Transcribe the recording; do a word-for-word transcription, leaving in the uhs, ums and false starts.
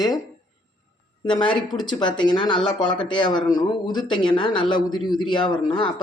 இந்த மாதிரி பிடிச்சி பார்த்தீங்கன்னா நல்லா கொலக்கட்டையாக வரணும். உதுத்திங்கன்னா நல்லா உதிரி உதிரியாக வரணும். அப்போ.